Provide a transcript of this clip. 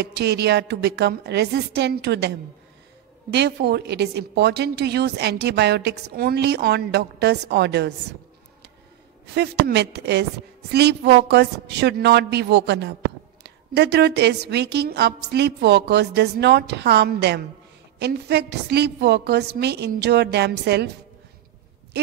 Bacteria to become resistant to them. Therefore, it is important to use antibiotics only on doctor's orders. Fifth myth is sleepwalkers should not be woken up. The truth is, waking up sleepwalkers does not harm them. In fact, sleepwalkers may injure themselves.